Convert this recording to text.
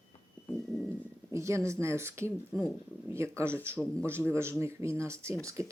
Я не знаю з ким, ну, як кажуть, що можливо ж у них війна з цим, з Китаєм.